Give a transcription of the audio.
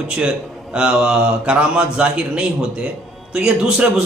कुछ करामात ज़ाहिर नहीं होते तो ये दूसरे।